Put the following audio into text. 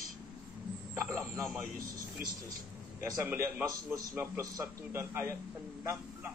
Dalam nama Yesus Kristus. Ya, saya melihat Mazmur 91 dan ayat 16.